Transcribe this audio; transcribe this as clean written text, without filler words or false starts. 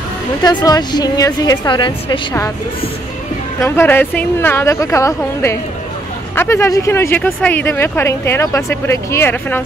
Muitas lojinhas e restaurantes fechados. Não parecem nada com aquela Hongdae. Apesar de que no dia que eu saí da minha quarentena, eu passei por aqui, era final de